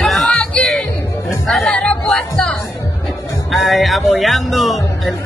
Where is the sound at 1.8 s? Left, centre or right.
Centre.